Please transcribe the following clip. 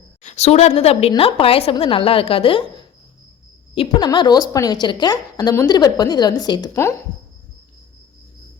சூடாக இருந்தது அப்படின்னா பாயசம் வந்து நல்லா இருக்காது. இப்போ நம்ம ரோஸ்ட் பண்ணி வச்சுருக்க அந்த முந்திரி பருப்பு வந்து இதில் வந்து சேர்த்துப்போம்.